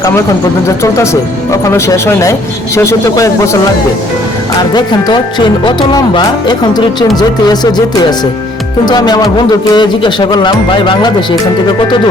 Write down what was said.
কাম এখন পর্যন্ত চলতেছে, এখনো শেষ হয় নাই, শেষ হতে কয়েক বছর লাগবে। আর দেখেন তো ট্রেন অত লম্বা, এখন তো ট্রেন যেতে আছে যেতে আছে। কিন্তু আমি আমার বন্ধুকে জিজ্ঞাসা করলাম, ভাই বাংলাদেশে এখান থেকে কত দূর?